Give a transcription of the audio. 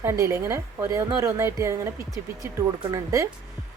കണ്ടില്ലേ, ഇങ്ങനെ ഓരോന്നോരോന്നായിട്ട് ഞാനിങ്ങനെ പിച്ചി പിച്ചിട്ട് കൊടുക്കുന്നുണ്ട്.